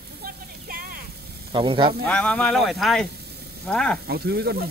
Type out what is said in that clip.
ขอบคุณครับ มา มา มา แล้วไอ้ไทย มา เอาถือไว้ก่อน